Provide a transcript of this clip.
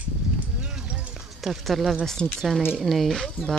Tak tahle vesnice nejbarevnější.